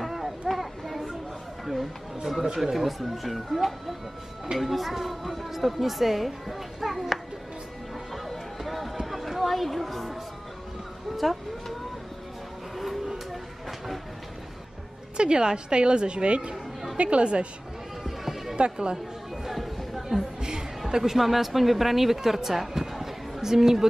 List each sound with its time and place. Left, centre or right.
0.5 s children playing: centre
2.4 s speech: right
3.0 s a woman's voice: centre
8.1 s music: centre
9.0 s a sound: centre
9.5 s speech: centre
11.1 s speech: centre
12.7 s a sound: centre
15.1 s a woman's voice: right
18.0 s music: centre
18.6 s a woman's voice: right
19.4 s chatter: centre
21.0 s a woman's voice: centre